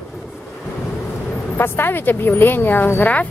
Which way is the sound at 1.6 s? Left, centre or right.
Left.